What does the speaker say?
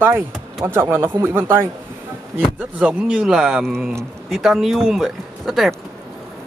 Tay, quan trọng là nó không bị vân tay. Nhìn rất giống như là titanium vậy, rất đẹp.